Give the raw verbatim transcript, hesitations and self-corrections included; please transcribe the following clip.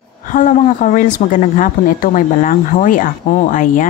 Hello mga ka-reels, magandang hapon. Ito may balanghoy ako. Ayan.